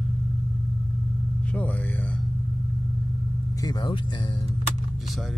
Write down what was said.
So I came out and decided.